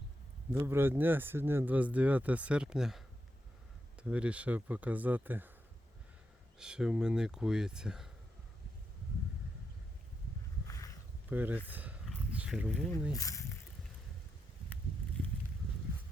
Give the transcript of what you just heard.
Доброго дня, сьогодні 29 серпня. То вирішив показати, що в мене кується. Перець червоний.